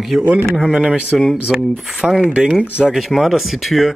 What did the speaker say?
Hier unten haben wir nämlich so ein Fangding, sag ich mal, dass die Tür